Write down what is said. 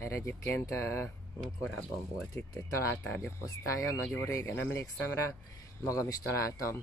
Mert egyébként korábban volt itt egy talált tárgyak osztálya, nagyon régen emlékszem rá, magam is találtam.